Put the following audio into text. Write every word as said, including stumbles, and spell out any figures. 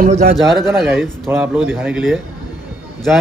हम लोग जहाँ जा रहे थे ना गाइस, थोड़ा आप लोगों को दिखाने के लिए। जहाँ।